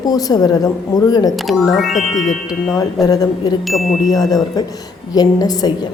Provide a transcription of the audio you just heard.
தைப்பூச விரதம் முருகனுக்கு 48 நாள் விரதம் இருக்க முடியாதவர்கள் என்ன செய்யலாம்?